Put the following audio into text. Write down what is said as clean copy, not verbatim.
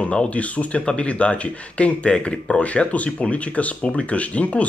De sustentabilidade que integre projetos e políticas públicas de inclusão.